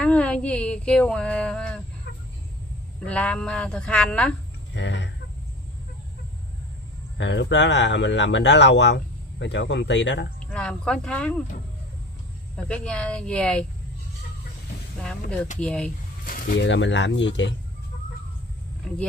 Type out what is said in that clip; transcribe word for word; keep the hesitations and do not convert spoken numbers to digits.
Gì kêu mà làm thực hành đó. À. À, lúc đó là mình làm bên đó lâu không? Bên chỗ công ty đó đó. Làm có tháng rồi cái về làm được về. Về là mình làm cái gì chị? Về.